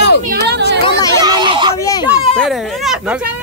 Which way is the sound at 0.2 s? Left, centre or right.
Right.